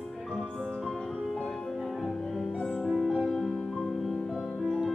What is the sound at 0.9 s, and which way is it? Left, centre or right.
Music, centre.